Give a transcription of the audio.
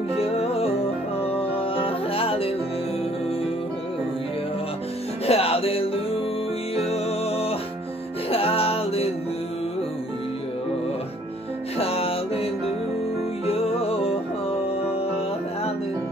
Hallelujah, hallelujah, hallelujah, hallelujah, hallelujah.